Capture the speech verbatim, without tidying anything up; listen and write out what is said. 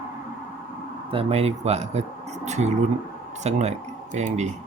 แต่ไม่ดีกว่าก็ถือลุ้นสักหน่อยก็ยังดี